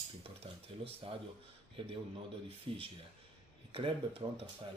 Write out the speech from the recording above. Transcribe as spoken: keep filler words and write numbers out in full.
Più importante dello stadio ed è un nodo difficile. Il club è pronto a fare